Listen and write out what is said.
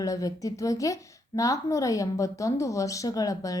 ವ್ಯಕ್ತಿತ್ವಕ್ಕೆ 481 ವರ್ಷಗಳ.